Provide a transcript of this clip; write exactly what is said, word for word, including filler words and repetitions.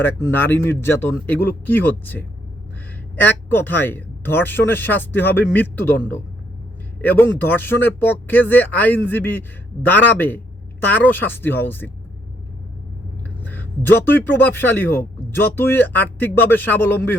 এক নারী নির্যাতন, এগুলো কি হচ্ছে? এক কথায় ধর্ষণের শাস্তি হবে মৃত্যুদণ্ড, এবং ধর্ষণের পক্ষে যে আইনজীবী দাঁড়াবে তারও শাস্তি হওয়া উচিত। যতই প্রভাবশালী হোক, যতই আর্থিকভাবে স্বাবলম্বী।